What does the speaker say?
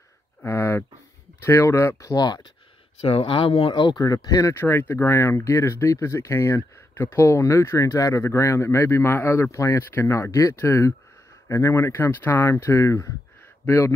tilled up plot. So I want okra to penetrate the ground, get as deep as it can, to pull nutrients out of the ground that maybe my other plants cannot get to. And then when it comes time to build